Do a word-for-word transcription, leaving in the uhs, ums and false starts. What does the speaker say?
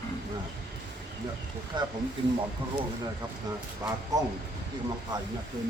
นะ เนี่ยแค่ผมกินหมอนข้าวร่วงนี่นะครับนะตากล้องที่กำลังถ่ายเนี่ยคือ